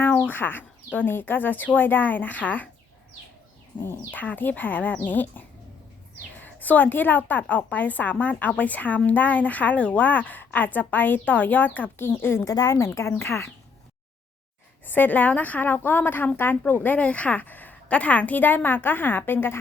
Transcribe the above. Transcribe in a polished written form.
น่าค่ะ ตัวนี้ก็จะช่วยได้นะคะ นี่ทาที่แผลแบบนี้ ส่วนที่เราตัดออกไปสามารถเอาไปชำได้นะคะ หรือว่าอาจจะไปต่อยอดกับกิ่งอื่นก็ได้เหมือนกันค่ะ เสร็จแล้วนะคะเราก็มาทำการปลูกได้เลยค่ะ กระถางที่ได้มาก็หาเป็นกระถาง